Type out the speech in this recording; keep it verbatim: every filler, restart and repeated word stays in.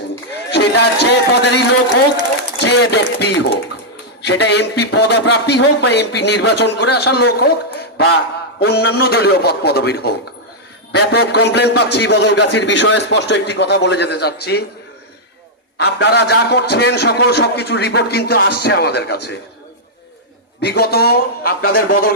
সেটা যে পদেরই লোক হোক, যে ব্যক্তি হোক, সেটা এমপি পদপ্রার্থী হোক বা এমপি নির্বাচন করে আসা লোক হোক বা অন্যান্য দলীয় পদ পদবীর হোক। ব্যাপক কমপ্লেন পাচ্ছি বদলগাছির বিষয়ে। স্পষ্ট একটি কথা বলে যেতে চাচ্ছি, আপনারা যা করছেন সকল সবকিছুর রিপোর্ট কিন্তু আসছে আমাদের কাছে। বিগত আপনাদের বদল।